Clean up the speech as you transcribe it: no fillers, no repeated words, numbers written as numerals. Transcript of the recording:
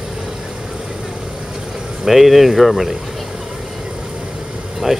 Made in Germany. Nice.